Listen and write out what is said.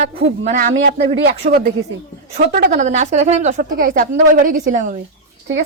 খুব মানে আমি আপনার ভিডিও 100 বার দেখেছি, সত্যটা জানা জানি। আজকে দেখেন আমি যশোর থেকে আইছি, আপনাদের ওই বাড়ি গেছিলাম আমি, ঠিক আছে।